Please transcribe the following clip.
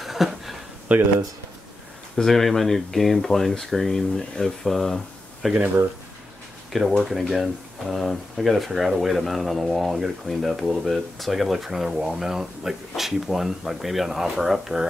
Look at this. This is gonna be my new game playing screen if I can ever get it working again. I gotta figure out a way to mount it on the wall and get it cleaned up a little bit. So I gotta look for another wall mount, like a cheap one, like maybe on OfferUp or